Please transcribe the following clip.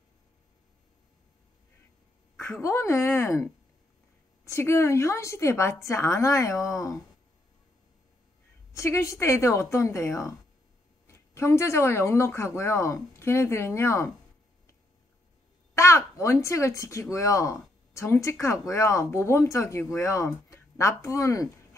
그거는 지금 현 시대에 맞지 않아요. 지금 시대 애들 어떤데요? 경제적으로 넉넉하고요. 걔네들은요, 딱 원칙을 지키고요. 정직하고요. 모범적이고요. 나쁜